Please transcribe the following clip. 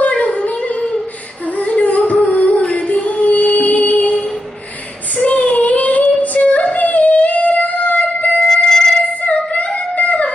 അനുഭൂതി. സ്നേഹിച്ചു തീരാത്ത.